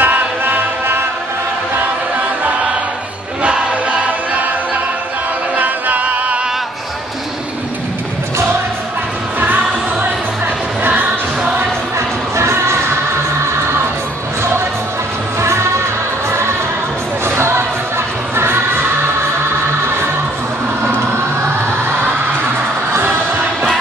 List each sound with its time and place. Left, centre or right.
0.0 s music: right
3.4 s choir: right
5.6 s music: right
10.8 s music: right
12.4 s music: right
15.4 s music: right